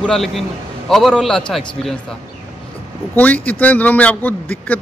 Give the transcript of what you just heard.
पूरा, लेकिन ओवरऑल अच्छा एक्सपीरियंस था। कोई इतने दिनों में आपको दिक्कत?